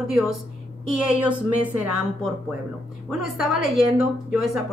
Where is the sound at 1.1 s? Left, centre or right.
Centre.